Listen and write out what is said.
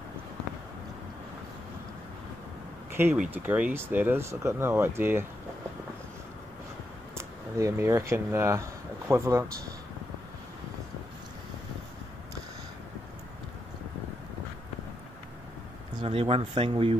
Kiwi degrees, that is. I've got no idea the American equivalent. There's only one thing we